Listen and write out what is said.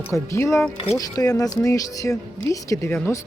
Біла коштує на знижці 290.